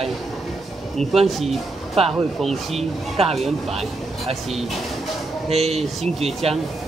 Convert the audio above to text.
不管是百货公司、大远百，还是彼新崛江。